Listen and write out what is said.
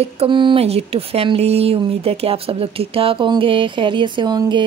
My YouTube family, उम्मीद है कि आप सब लोग ठीक ठाक होंगे, खैरियत से होंगे।